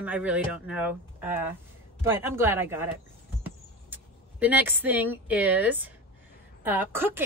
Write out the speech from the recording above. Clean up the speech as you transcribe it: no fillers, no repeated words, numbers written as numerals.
I really don't know, but I'm glad I got it. The next thing is cooking.